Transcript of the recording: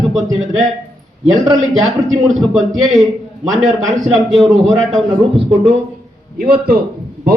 ಅಂತ ಹೇಳಿದ್ರೆ ಎಲ್ಲರಲ್ಲಿ ಜಾಗೃತಿ ಮೂಡಿಸ್ಬೇಕು ಅಂತೇಳಿ ಮಾನ್ಯವರು ಕಾನ್ಶಿರಾಮ್ಜಿಯವರು ಹೋರಾಟವನ್ನು ರೂಪಿಸಿಕೊಂಡು ಇವತ್ತು.